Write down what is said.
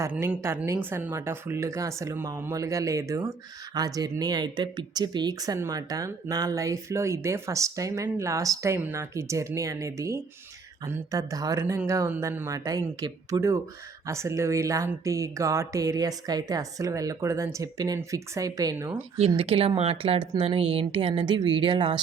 Turnings అనమాట ఫుల్గా, అసలు మామూలుగా లేదు. ఆ జర్నీ అయితే పిచ్చి పీక్స్ అనమాట. నా లైఫ్లో ఇదే first time and last time నాకు ఈ జర్నీ అనేది. అంత దారుణంగా ఉందన్నమాట. ఇంకెప్పుడు అసలు ఇలాంటి ఘాట్ ఏరియాస్కి అయితే అస్సలు వెళ్ళకూడదని చెప్పి నేను ఫిక్స్ అయిపోయాను. ఎందుకు ఇలా మాట్లాడుతున్నాను ఏంటి అన్నది వీడియో లాస్ట్.